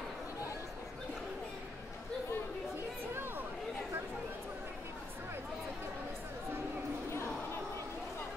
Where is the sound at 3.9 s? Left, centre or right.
Right.